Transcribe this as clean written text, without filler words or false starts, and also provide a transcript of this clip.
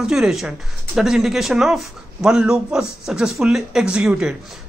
Duration. That is indication of one loop was successfully executed.